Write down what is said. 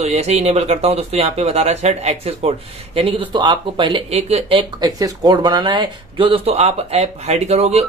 तो जैसे ही इनेबल करता हूँ दोस्तों यहाँ पे बता रहा है set access code, यानी कि दोस्तों आपको पहले एक एक्सेस कोड बनाना है। जो दोस्तों आप ऐप हाइड करोगे।